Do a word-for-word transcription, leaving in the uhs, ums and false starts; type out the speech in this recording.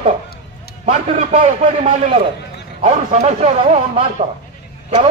ಮಾಡ್ತಿರ್ಲಿಪ್ಪ, ಒಪ್ಪಾಡಿ ಮಾಡ್ಲಿಲ್ಲ. ಅವ್ರ ಸಮಸ್ಯೆ ಅದಾವ, ಅವ್ನು ಮಾಡ್ತಾರ. ಕೆಲವು.